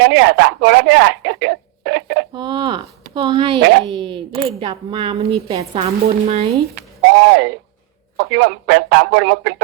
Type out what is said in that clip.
เนี่ยสามตัวแล้วเนี่ย พ่อให้ไอ้เลขดับมามันมี83บนไหม ใช่เพราะคิดว่ามัน83บนมันเป็น